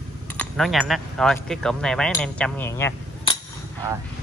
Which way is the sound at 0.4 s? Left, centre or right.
Centre.